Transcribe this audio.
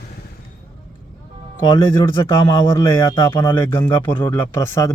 College रोडचं काम आवरलं आहे. आता आपण आलो आहे गंगापूर रोडला, प्रसाद.